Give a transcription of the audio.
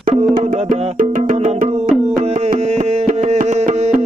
O dada, onantu.